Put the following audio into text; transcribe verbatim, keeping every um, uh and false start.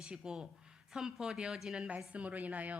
시고 선포되어지는 말씀으로 인하여.